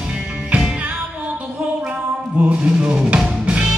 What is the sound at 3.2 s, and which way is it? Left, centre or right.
Music, centre.